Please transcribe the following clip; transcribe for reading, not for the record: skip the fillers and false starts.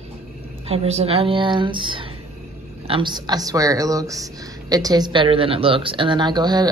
Peppers and onions. I swear it tastes better than it looks. And then I go ahead,